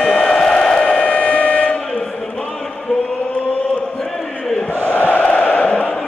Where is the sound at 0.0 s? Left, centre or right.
Left.